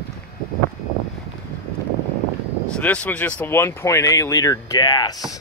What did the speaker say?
So this one's just a 1.8 liter gas.